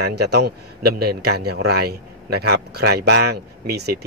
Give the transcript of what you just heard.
นั้นจะต้องดำเนินการอย่างไรนะครับ ใครบ้างมีสิทธิ